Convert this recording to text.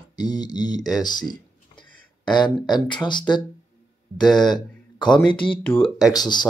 EEAC, and entrusted the committee to exercise.